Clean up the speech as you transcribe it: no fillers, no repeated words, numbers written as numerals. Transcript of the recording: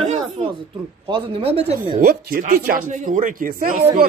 Hozir turib. Hozir nima bajarmayapsiz? Xo'p, ketdik, chaqir, скорый kelsa, olib.